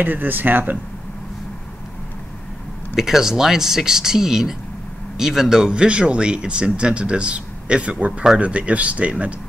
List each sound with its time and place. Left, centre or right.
0.0 s speech: right
3.0 s speech: centre; by 9.1 s right